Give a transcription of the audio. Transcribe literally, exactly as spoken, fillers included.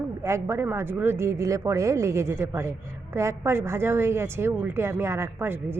একবারে মাছগুলো দিয়ে দিলে পরে লেগে যেতে পারে। তো এক পাশ ভাজা হয়ে গেছে, উল্টে আমি আর এক পাশ ভেজে।